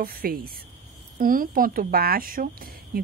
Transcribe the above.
Eu fiz um ponto baixo.